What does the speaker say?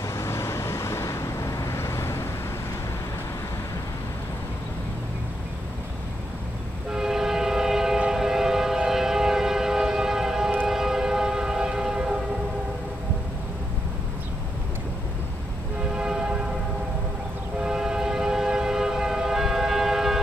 (no speech)